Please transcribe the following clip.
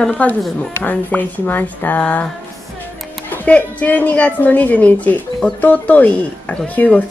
のパズルも完成しました。で、12月の22日、おととい、ヒューゴ。